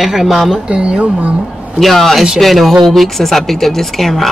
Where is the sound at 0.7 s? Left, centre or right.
Right.